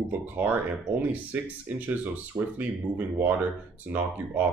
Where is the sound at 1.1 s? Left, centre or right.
Right.